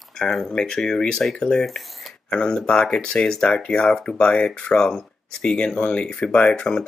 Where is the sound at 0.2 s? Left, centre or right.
Centre.